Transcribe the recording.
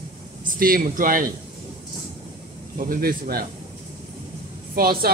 Steam drying. Open this valve. For